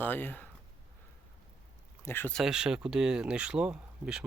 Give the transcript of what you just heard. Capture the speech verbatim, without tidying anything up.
Якщо це ще куди не йшло, більш.